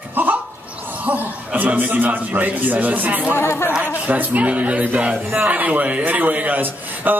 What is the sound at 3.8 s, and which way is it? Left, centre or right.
A man's voice, right.